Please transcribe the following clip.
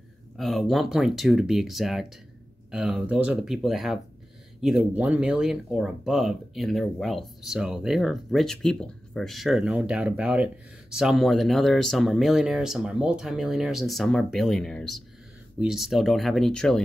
1.2 to be exact. Those are the people that have either 1 million or above in their wealth. So they are rich people for sure, no doubt about it. Some more than others. Some are millionaires, some are multimillionaires, and some are billionaires. We still don't have any trillionaires.